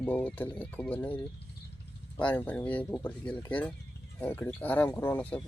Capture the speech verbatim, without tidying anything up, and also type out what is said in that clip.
બહુ એટલે ખબર નહીં રહી. પાણી પાણી વહી ઉપરથી ગયેલા ઘેરે. હવે ઘડીક આરામ કરવાનો છે.